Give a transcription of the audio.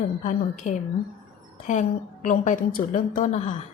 1พันหัวเข็ม แทงลงไปตรงจุดเริ่มต้นนะคะ